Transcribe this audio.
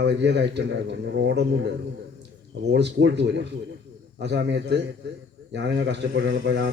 വലിയ കയറ്റുണ്ടായിരുന്നു, റോഡൊന്നുമില്ലല്ലോ. അപ്പോൾ ഓൾ സ്കൂളിട്ട് വരും. ആ സമയത്ത് ഞാനിങ്ങനെ കഷ്ടപ്പെടുന്നപ്പോൾ ഞാൻ.